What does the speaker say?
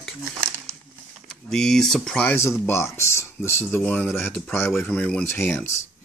The surprise of the box. This is the one that I had to pry away from everyone's hands.